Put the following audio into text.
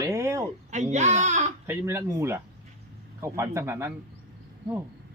แล้ว ไอ้ย่า ใครจะไม่รักงูล่ะ เข้าฝันขนาดนั้นโอ้